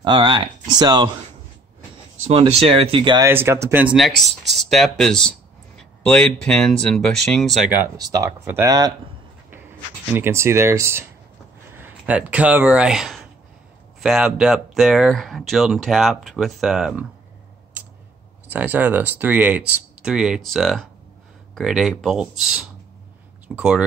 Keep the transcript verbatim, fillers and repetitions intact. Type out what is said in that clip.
All right, so just wanted to share with you guys. I got the pins. Next step is blade pins and bushings. I got the stock for that. And you can see there's that cover I fabbed up there, drilled and tapped with, um, what size are those? three eighths, three eighths, uh, grade eight bolts, some quarter.